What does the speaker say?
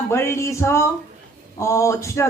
멀리서.